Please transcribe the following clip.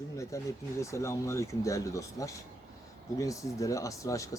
Cümleten hepinize selamünaleyküm değerli dostlar. Bugün sizlere Astra Aşk'a.